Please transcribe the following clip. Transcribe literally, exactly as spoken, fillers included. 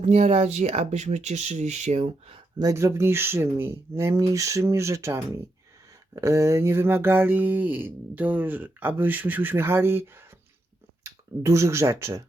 Dnia radzi, abyśmy cieszyli się najdrobniejszymi, najmniejszymi rzeczami. Nie wymagali, do, abyśmy się uśmiechali dużych rzeczy.